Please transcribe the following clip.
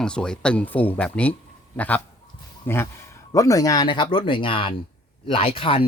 สวยตึงฟูแบบนี้นะครับ นี่ฮะรถหน่วยงานนะครับรถหน่วยงานหลายคัน